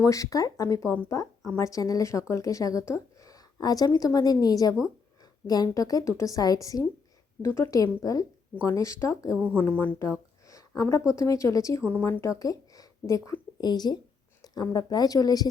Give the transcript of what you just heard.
নমস্কার, আমি পম্পা, আমার চ্যানেলে সকলকে স্বাগত। আজ আমি তোমাদের নিয়ে যাব গ্যাংটকে দুটো সাইট সিন, দুটো টেম্পল, গণেশ টক এবং হনুমান টক। আমরা প্রথমে চলেছি হনুমান টকে। দেখুন, এই যে আমরা প্রায় চলে এসেছি।